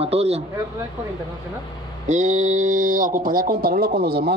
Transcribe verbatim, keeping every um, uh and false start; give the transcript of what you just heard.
¿Es récord internacional? Eh, ocuparía compararlo con los demás.